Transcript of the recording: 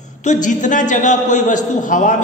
तो जितना जगह कोई वस्तु हवा में।